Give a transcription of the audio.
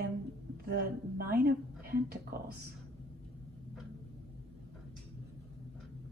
And the Nine of Pentacles.